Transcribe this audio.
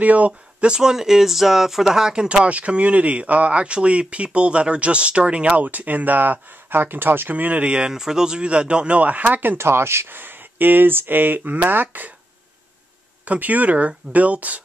Video. This one is for the Hackintosh community. Actually, people that are just starting out in the Hackintosh community. And for those of you that don't know, a Hackintosh is a Mac computer built